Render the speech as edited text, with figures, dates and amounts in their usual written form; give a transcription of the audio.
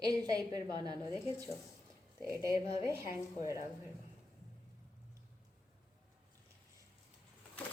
এল টাইপের বানানো, দেখেছো তো? এটা এভাবে হ্যাং করে রাখবে।